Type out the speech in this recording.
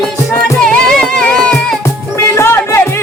সনে। মিলনের।